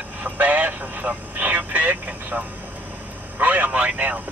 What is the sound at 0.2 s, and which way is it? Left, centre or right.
Vehicle, right.